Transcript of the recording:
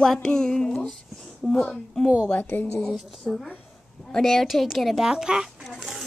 Weapons, more weapons is just two. An air tank and a backpack.